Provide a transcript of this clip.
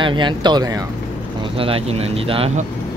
偏倒太阳，我说那些能力然后。